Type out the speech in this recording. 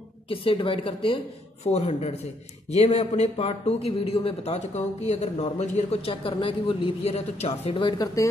किससे डिवाइड करते हैं, 400 से। ये मैं अपने पार्ट 2 की वीडियो में बता चुका हूँ कि अगर नॉर्मल ईयर को चेक करना है कि वो लीप ईयर है तो 4 से डिवाइड करते हैं।